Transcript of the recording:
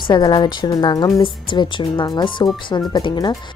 அதெல்லாம் வச்சுருந்தாங்க, மிஸ்ட் வச்சுருந்தாங்க. சோப்ஸ் வந்து பார்த்திங்கன்னா.